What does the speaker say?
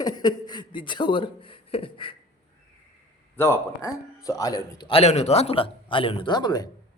तिच्यावर. जाऊ आपण. हां, सो आल्यावर नेतो, आल्यावर नेतो. हां, तुला आल्यावर नेतो. हां बाबा.